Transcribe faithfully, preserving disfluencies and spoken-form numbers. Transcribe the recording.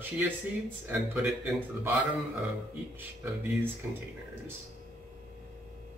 Chia seeds and put it into the bottom of each of these containers.